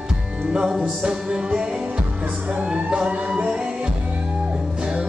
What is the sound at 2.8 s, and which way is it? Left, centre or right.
Music, right.